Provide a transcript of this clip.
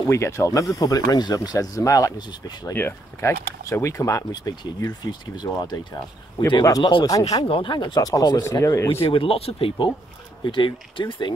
We get told. Member of the public rings us up and says there's a male acting suspiciously. Yeah. Okay. So we come out and we speak to you. You refuse to give us all our details. We deal with lots of, hang on. That's policy. Yeah, it is. We deal with lots of people who do things.